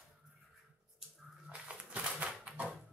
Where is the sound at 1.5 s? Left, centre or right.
Right.